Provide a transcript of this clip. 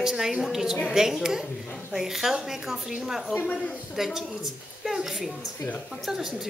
Ik zei, nou, je moet iets bedenken waar je geld mee kan verdienen, maar ook dat je iets leuk vindt. Ja. Want dat is natuurlijk.